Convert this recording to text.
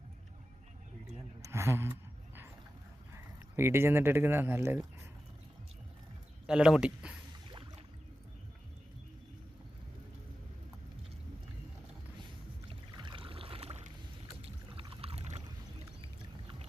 വീട്ടിൽ ചെന്നിട്ട് എടുക്കുന്നതാണ് നല്ലത്. കല്ലടമുട്ടി.